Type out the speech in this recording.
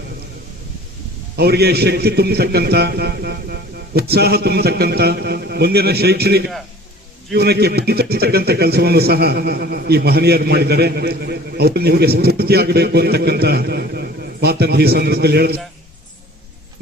ಅವರಿಗೆ ಶಕ್ತಿ ತುಂಬತಕ್ಕಂಥ, ಉತ್ಸಾಹ ತುಂಬತಕ್ಕಂಥ, ಮುಂದಿನ ಶೈಕ್ಷಣಿಕ ಜೀವನಕ್ಕೆ ಬೆಂತಕ್ಕಂಥ ಕೆಲಸವನ್ನು ಸಹ ಈ ಮಹನೀಯರು ಮಾಡಿದ್ದಾರೆ. ಅವರು ನಿಮಗೆ ಸ್ಫೂರ್ತಿಯಾಗಬೇಕು ಅಂತಕ್ಕಂಥ ಮಾತನ್ನು ಈ ಸಂದರ್ಭದಲ್ಲಿ ಹೇಳ್ತಾ.